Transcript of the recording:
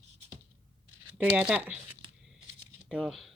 Ito yata. Ito.